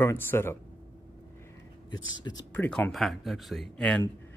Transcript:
Current setup. It's pretty compact actually, and